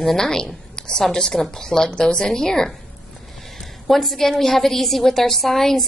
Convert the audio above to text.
The 9. So I'm just going to plug those in here. Once again, we have it easy with our signs.